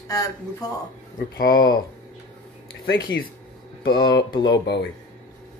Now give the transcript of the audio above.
RuPaul. RuPaul. I think he's below Bowie.